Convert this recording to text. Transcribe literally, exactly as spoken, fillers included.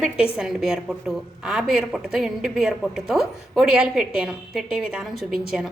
పెట్టేసానండి బీరపొట్టు. ఆ బీరపొట్టుతో, ఎండు బీరపొట్టుతో వడియాలు పెట్టాను. పెట్టే విధానం చూపించాను.